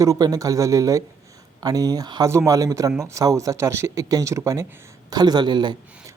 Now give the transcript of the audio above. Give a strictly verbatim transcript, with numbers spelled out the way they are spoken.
रुपयाने खाली झालेला आहे. आणि हा जो माल आहे मित्रांनो साहोचा, चारशे एक्क्याऐंशी रुपयाने खाली झालेला आहे.